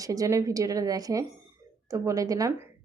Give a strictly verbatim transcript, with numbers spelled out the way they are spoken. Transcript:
সেজন্য ভিডিওটা দেখে, তো বলে দিলাম।